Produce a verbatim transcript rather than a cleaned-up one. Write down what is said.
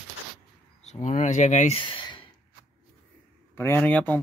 So muna na siya guys. Pareha na gyapon.